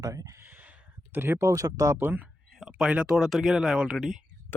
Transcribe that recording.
आहे. तर हे पाहू शकता आपण, पहिला तोडा तर गेलेला आहे ऑलरेडी. तर.